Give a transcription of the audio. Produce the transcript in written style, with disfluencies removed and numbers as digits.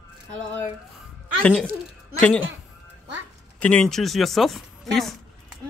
Hello. Can you What? Can you introduce yourself, please? No.